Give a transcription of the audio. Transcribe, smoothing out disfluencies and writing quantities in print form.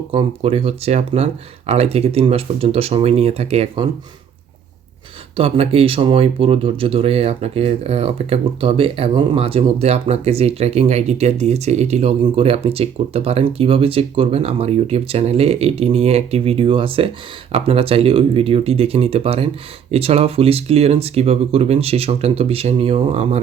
কম করে হচ্ছে আপনার 2.5 থেকে 3 মাস পর্যন্ত সময় নিয়ে থাকে এখন। তো আপনাকে এই সময় পুরো ধৈর্য ধরে আপনাকে অপেক্ষা করতে হবে এবং মাঝে মধ্যে আপনাকে যে ট্র্যাকিং আইডিটা দিয়েছে এটি লগ ইন করে আপনি চেক করতে পারেন। কিভাবে চেক করবেন, আমার ইউটিউব চ্যানেলে এটি নিয়ে একটি ভিডিও আছে, আপনারা চাইলে ওই ভিডিওটি দেখে নিতে পারেন। এছাড়াও পুলিশ ক্লিয়ারেন্স কীভাবে করবেন সেই সংক্রান্ত বিষয় নিয়েও আমার